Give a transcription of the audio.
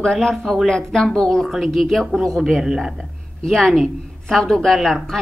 Savdogarlar faoliyatidan bog'liqligiga urg'u beriladi. Ya'ni savdogarlar.